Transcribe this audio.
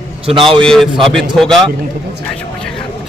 चुनाव ये साबित होगा।